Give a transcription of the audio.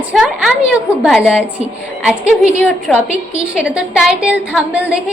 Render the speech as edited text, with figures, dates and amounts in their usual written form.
আর আমিও খুব ভালো আছি। আজকে ভিডিওর টপিক কি সেটা তো টাইটেল থাম্বনেল দেখে।